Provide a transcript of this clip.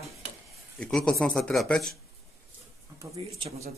I koliko samo sad treba peći? A povirit ćemo za